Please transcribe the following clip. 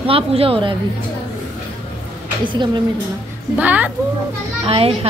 वहाँ पूजा हो रहा है अभी, इसी कमरे में करना। बाबू आए।